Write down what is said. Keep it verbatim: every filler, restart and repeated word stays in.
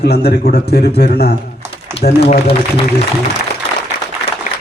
అందరికీ కూడా పేరు పేరున ధన్యవాదాలు తెలియజేస్తున్నాను.